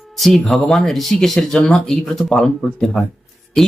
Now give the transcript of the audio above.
শ্রী ভগবান ঋষিকেশের জন্য এই ব্রত পালন করতে হয়। এই